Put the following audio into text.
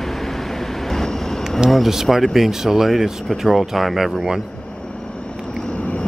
Well, despite it being so late, it's patrol time, everyone.